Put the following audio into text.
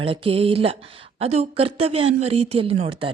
ಬಳಕೆಯೇ ಇಲ್ಲ. ಅದು ಕರ್ತವ್ಯ ಅನ್ನುವ ರೀತಿಯಲ್ಲಿ ನೋಡ್ತಾರೆ.